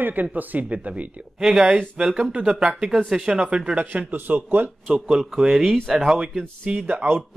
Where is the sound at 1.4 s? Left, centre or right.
Centre.